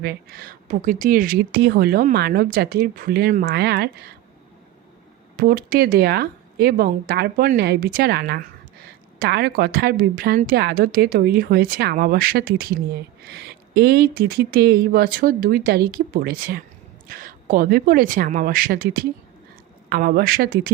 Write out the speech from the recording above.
প্রকৃতির রীতি হলো মানব জাতির ভুলের মায়ার পড়তে দেয়া এবং তারপর ন্যায় বিচার আনা। তার কথার বিভ্রান্তি আদতে তৈরি হয়েছে অমাবস্যা তিথি নিয়ে। এই তিথিতে এই বছর 2 তারিখই পড়েছে। কবে পড়েছে অমাবস্যা তিথি? অমাবস্যা তিথি।